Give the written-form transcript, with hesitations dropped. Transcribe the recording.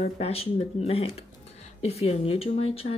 Passion with Mehak. If you are new to my channel,